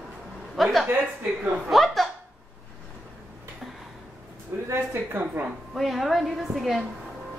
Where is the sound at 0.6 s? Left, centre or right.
Centre.